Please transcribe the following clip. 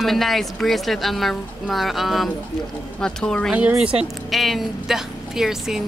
My nice bracelet and my toe rings and piercing.